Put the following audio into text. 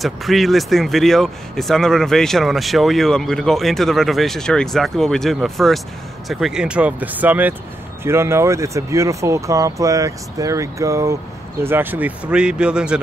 It's a pre-listing video. It's on the renovation. I'm going to show you. I'm going to go into the renovation, show you exactly what we're doing. But first, it's a quick intro of the Summit. If you don't know it, it's a beautiful complex. There we go. There's actually three buildings in